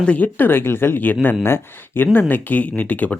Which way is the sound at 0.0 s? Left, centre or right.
Centre.